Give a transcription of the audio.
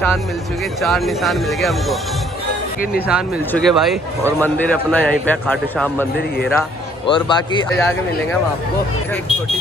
निशान मिल चुके, 4 निशान मिल गए हमको, कि निशान मिल चुके भाई। और मंदिर अपना यहीं पे खाटू श्याम मंदिर ये रहा। और बाकी जाके मिलेंगे हम आपको। एक छोटी।